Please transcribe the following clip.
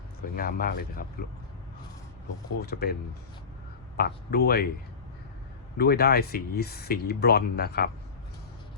สวยงามมากเลยนะครับ โลโก้จะเป็น ปักด้วยด้ายสีบรอนซ์นะครับ